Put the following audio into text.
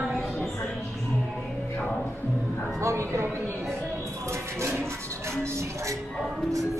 Oh, you can open these.